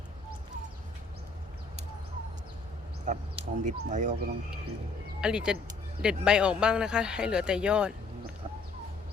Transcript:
ตัดของบิดใบออกลง อลิจะเด็ดใบออกบ้างนะคะ ให้เหลือแต่ยอด ตัด